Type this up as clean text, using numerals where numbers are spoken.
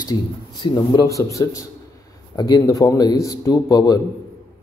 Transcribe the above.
16. See, number of subsets. Again the formula is 2 power.